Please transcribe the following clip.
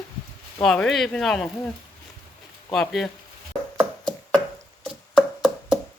กรอบเลยพี่น้องบักหุ่ง กรอบดี